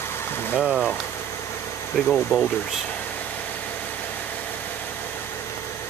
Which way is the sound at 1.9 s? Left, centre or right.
Centre.